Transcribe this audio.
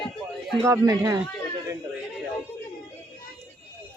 Government, হ্যাঁ।